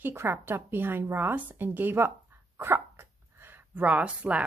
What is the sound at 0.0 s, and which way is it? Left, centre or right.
A woman's voice, right.